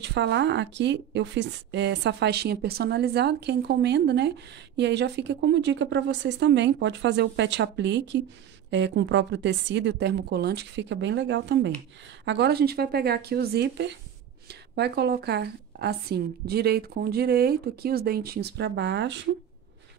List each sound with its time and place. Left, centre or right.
0.0 s a woman's voice: right